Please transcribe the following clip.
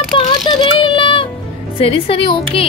பார்த்ததே இல்ல. சரி சரி ஓகே.